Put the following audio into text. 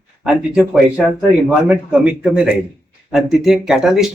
आणि तिथे पैशांचं इन्व्हॉल्वमेंट कमीत कमी राहील आणि तिथे कॅटलिस्ट.